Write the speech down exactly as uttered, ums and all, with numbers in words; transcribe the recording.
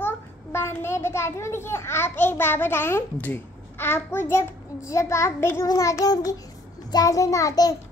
बाद में बताती हूँ, लेकिन आप एक बात बताएं। जी। आपको जब जब आप वीडियो बनाते हैं, उनकी चार दिन आते हैं।